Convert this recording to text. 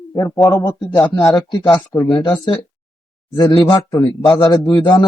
এর পরবর্তীতে আপনি আরেকটি কাজ করবেন, এটা হচ্ছে যে লিভার টনিক। বাজারে দুই ধরনের।